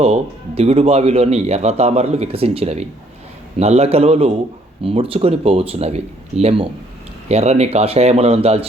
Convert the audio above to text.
దిగుడుబావిలోని ఎర్రతామరలు వికసించినవి. నల్ల కలువలు ముడుచుకొని పోవచ్చున్నవి. లెమ్ము. ఎర్రని కాషాయములను దాల్చి.